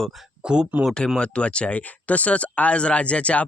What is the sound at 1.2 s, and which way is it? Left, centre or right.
Speech, left.